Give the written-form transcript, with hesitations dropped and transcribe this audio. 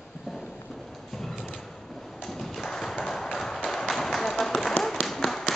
Il n'y a pas de.